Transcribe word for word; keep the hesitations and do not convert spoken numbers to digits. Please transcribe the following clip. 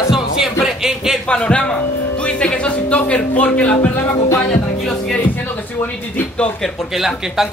Son siempre en el panorama. Tú dices que soy TikToker porque las perlas me acompañan. Tranquilo, sigue diciendo que soy bonito y TikToker, porque las que están